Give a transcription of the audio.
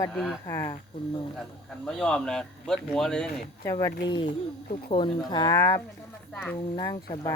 วัสดีค่ะ คุณหนุ่ม คันไม่ยอมนะเบิดหัวเลยนี่ สวัสดีทุกคนครับ ลุงนั่งสบาย